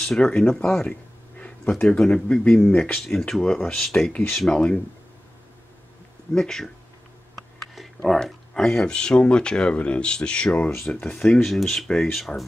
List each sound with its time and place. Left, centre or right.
0.0 s speech: centre
1.9 s speech: centre
3.0 s speech: centre
6.3 s speech: centre
7.7 s speech: centre
11.4 s speech: centre